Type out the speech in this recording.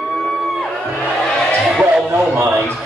Well, no mind.